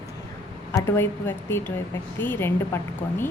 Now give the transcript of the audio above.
అటువైపు వ్యక్తి, ఇటువైపు వ్యక్తి రెండు పట్టుకొని.